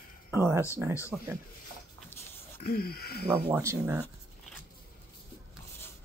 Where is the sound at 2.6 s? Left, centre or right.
Left.